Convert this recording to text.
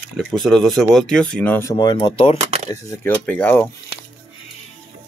Le puse los 12 voltios y no se mueve el motor. Ese se quedó pegado.